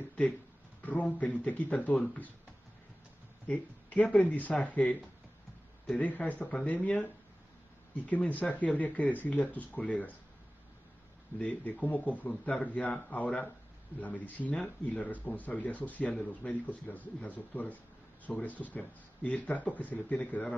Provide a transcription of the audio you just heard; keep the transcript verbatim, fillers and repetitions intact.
Te rompen y te quitan todo el piso. Eh, ¿Qué aprendizaje te deja esta pandemia y qué mensaje habría que decirle a tus colegas de, de cómo confrontar ya ahora la medicina y la responsabilidad social de los médicos y las, y las doctoras sobre estos temas y el trato que se le tiene que dar a